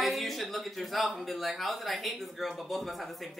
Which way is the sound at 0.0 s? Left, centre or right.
Centre.